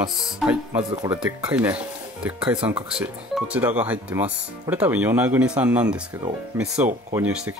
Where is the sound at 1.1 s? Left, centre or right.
Centre.